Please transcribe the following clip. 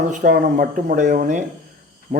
அனுஷ்டானம் மட்டுமுடையவனே.